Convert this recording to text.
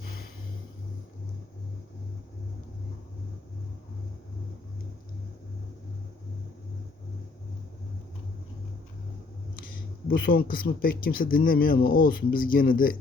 Bu son kısmı pek kimse dinlemiyor ama olsun, biz gene de.